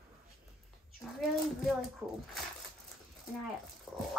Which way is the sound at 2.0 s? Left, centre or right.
Centre.